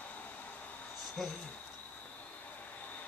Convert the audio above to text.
Hey.